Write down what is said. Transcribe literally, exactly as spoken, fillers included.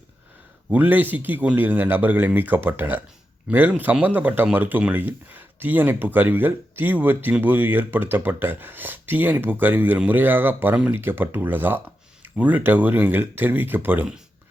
உள்ளே சிக்கிக் கொண்டிருந்த நபர்களை மீட்கப்பட்டனர். மேலும் சம்பந்தப்பட்ட மருத்துவமனையில் தீயணைப்பு கருவிகள், தீ விபத்தின் போது ஏற்படுத்தப்பட்ட தீயணைப்பு கருவிகள் முறையாக பராமரிக்கப்பட்டுள்ளதா உள்ளிட்ட விவரங்கள் தெரிவிக்கப்படும்.